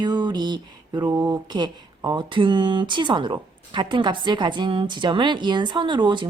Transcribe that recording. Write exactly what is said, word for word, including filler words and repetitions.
기울이 요렇게 어, 등치선으로 같은 값을 가진 지점을 이은 선으로 지금.